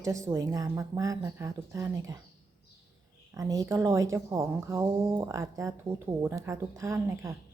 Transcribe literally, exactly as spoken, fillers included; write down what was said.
จะสวยงามมากๆนะคะ ทุกท่านเลยค่ะ อันนี้ก็รอยเจ้าของเขาอาจจะถูๆนะคะ ทุกท่านเลยค่ะ